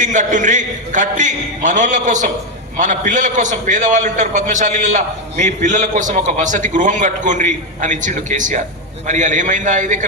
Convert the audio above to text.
కట్టుండ్రి, కట్టి మనోళ్ళ కోసం, మన పిల్లల కోసం, పేదవాళ్ళు ఉంటారు పద్మశాలీలలో, మీ పిల్లల కోసం ఒక వసతి గృహం కట్టుకోండి అని ఇచ్చిండు కేసీఆర్. మరి ఇవాళ ఏమైందా? 5 ఎకరాల?